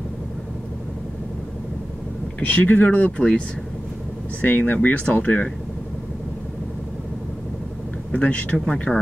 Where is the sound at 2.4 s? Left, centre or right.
Left.